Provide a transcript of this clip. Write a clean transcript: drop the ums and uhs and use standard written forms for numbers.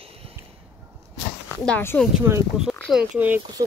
Da, și unchiul meu e cu. Și unchiul meu e cu.